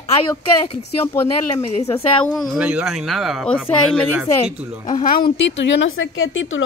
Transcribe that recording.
Ay, yo qué descripción ponerle, me dice, o sea, un... No le ayudas en nada, o sea, y me dice, título. Ajá, un título, yo no sé qué título.